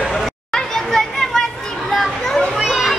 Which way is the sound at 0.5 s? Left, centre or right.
Centre.